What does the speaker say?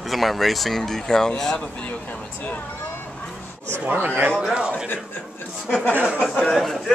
These are my racing decals. Yeah, I have a video camera too. It's warm in here.